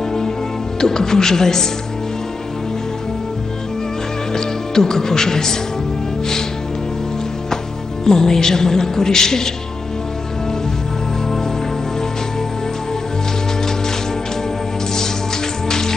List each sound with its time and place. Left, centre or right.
0.7 s speech: centre
4.3 s speech: centre
8.0 s a woman's voice: centre